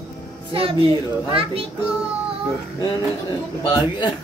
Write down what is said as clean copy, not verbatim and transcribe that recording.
Sebiru hatiku. Lupa lagi.